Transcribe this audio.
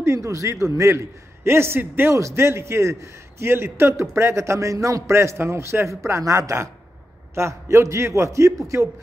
Induzido nele. Esse Deus dele que ele tanto prega também não presta, não serve para nada. Tá? Eu digo aqui porque eu